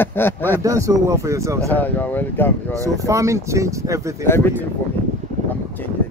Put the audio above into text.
But you've done so well for yourself, sir. You are welcome. You are welcome. So Farming changed everything for you. Everything for me. I'm changing.